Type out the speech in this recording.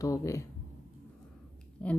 हो गए।